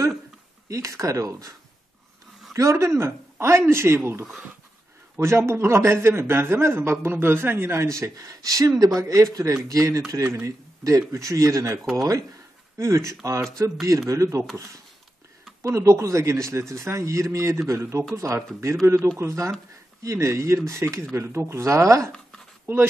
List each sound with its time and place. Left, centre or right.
0.7 s speech: right
2.5 s a man's voice: right
15.6 s a man's voice: right